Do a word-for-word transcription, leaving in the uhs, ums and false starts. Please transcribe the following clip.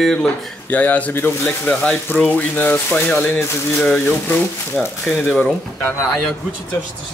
Heerlijk. Ja, ja, ze hebben hier ook lekkere High Pro in uh, Spanje. Alleen heet het hier uh, YoPro. Ja, geen idee waarom. Ja, nou, aan jouw Gucci tas te